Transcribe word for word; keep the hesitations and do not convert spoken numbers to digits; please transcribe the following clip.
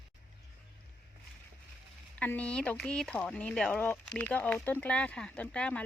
อันนี้ตรงที่ถอนนี้เดี๋ยวบีก็เอาต้นกล้าค่ะ ต้นกล้ามา